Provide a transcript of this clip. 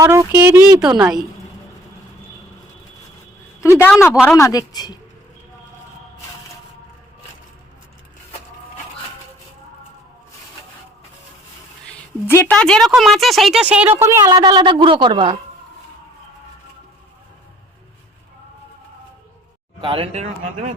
বড় কেরই তো নাই। তুমি দাও না, বড় না দেখছি। যেটা যেরকম আছে সেইটা সেই রকমই আলাদা আলাদা গুঁড়ো করবা। কারেন্টের মাধ্যমে।